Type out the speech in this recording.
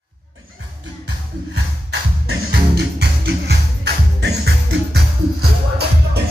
(no speech)